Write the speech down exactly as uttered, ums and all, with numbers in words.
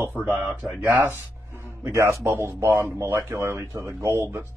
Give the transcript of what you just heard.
Sulfur dioxide gas. Mm-hmm. The gas bubbles bond molecularly to the gold that's